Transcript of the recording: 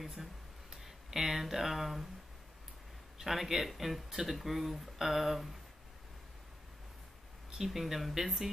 Reason. And trying to get into the groove of keeping them busy.